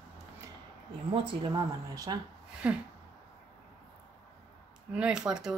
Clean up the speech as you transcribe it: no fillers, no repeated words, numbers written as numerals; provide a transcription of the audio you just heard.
Emoțiile, mama, nu-i așa? Nu e foarte.